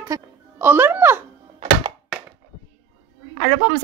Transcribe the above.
Olur mu? Arabamız.